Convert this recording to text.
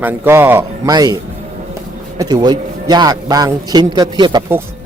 มันก็ไม่ถือว่ายากบางชิ้นก็เทียบกับพวก